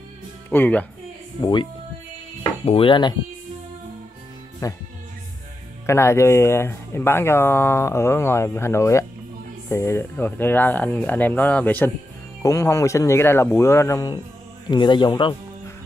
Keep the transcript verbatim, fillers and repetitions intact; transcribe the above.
Ui da, bụi bụi đó này. Này. Cái này thì em bán cho ở ngoài Hà Nội á, thì rồi ra anh anh em nó vệ sinh cũng không vệ sinh gì, cái đây là bụi ở trong, người ta dùng rất.